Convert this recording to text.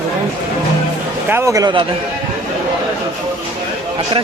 काय भाव गेला होता आता? 11.